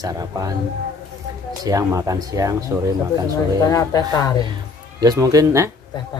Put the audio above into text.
Sarapan, siang makan siang, sore makan sore. Teh tarik. Ya mungkin. Teh.